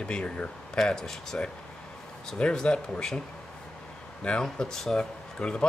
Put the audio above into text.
To be, or your pads, I should say. So there's that portion. Now let's go to the bike.